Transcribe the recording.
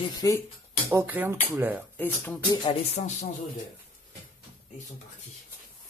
J'ai fait au crayon de couleur, estompé à l'essence sans odeur. Et ils sont partis.